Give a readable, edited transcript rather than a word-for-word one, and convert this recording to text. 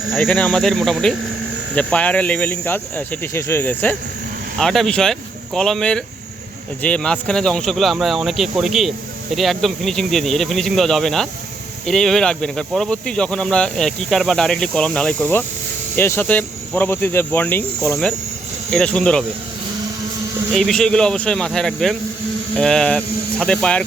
আর এখানে আমাদের মোটামুটি যে পায়ারের লেভেলিং কাজ সেটি শেষ হয়ে গেছে। আর একটা বিষয়, কলমের যে মাঝখানে যে অংশগুলো আমরা অনেকে করি কি, এটা একদম ফিনিশিং দিয়ে দিই, এটা ফিনিশিং দেওয়া যাবে না, এটা এইভাবে রাখবেন। কারণ পরবর্তী যখন আমরা কিকার বা ডাইরেক্টলি কলম ঢালাই করব, এর সাথে পরবর্তী যে বন্ডিং কলমের, এটা সুন্দর হবে। এই বিষয়গুলো অবশ্যই মাথায় রাখবেন। ছাদে পায়ার।